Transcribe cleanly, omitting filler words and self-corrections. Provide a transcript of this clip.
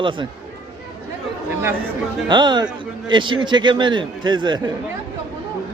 Olasın. Ha, eşini çeken benim teyze.